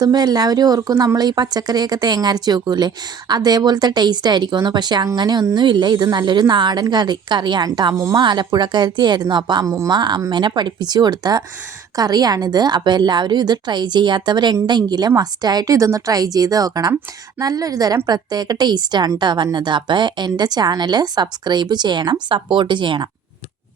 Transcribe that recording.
എല്ലാവരും ഓർക്കും നമ്മൾ ഈ പച്ചക്കറിയൊക്കെ തേങ്ങ അരച്ച് വെക്കൂലേ, അതേപോലത്തെ ടേസ്റ്റ് ആയിരിക്കുമെന്ന്. പക്ഷേ അങ്ങനെയൊന്നുമില്ല. ഇത് നല്ലൊരു നാടൻ കറിയാണ് കേട്ടോ. അമ്മുമ്മ ആലപ്പുഴക്കാരത്തിയായിരുന്നു. അപ്പോൾ അമ്മുമ്മ അമ്മേനെ പഠിപ്പിച്ചു കൊടുത്ത കറിയാണിത്. അപ്പോൾ എല്ലാവരും ഇത് ട്രൈ ചെയ്യാത്തവരുണ്ടെങ്കിൽ മസ്റ്റായിട്ടും ഇതൊന്ന് ട്രൈ ചെയ്ത് നോക്കണം. നല്ലൊരു തരം പ്രത്യേക ടേസ്റ്റാണ് കേട്ടോ വന്നത്. അപ്പോൾ എന്റെ ചാനൽ സബ്സ്ക്രൈബ് ചെയ്യണം, സപ്പോർട്ട് ചെയ്യണം.